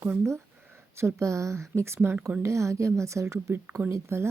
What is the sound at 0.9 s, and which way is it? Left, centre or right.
Speech, right.